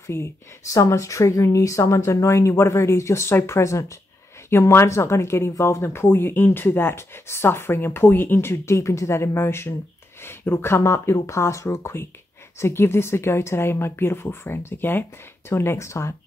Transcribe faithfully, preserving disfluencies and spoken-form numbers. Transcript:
For you. Someone's triggering you, someone's annoying you, whatever it is, you're so present. Your mind's not gonna get involved and pull you into that suffering and pull you into deep into that emotion. It'll come up, it'll pass real quick. So give this a go today, my beautiful friends, okay? Till next time.